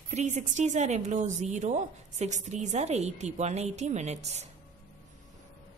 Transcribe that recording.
3 60s are எவ்வளோ? 0. 6 3s are 80, 180 minutes.